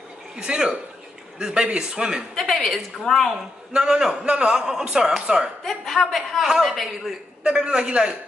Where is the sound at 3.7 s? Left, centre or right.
Centre.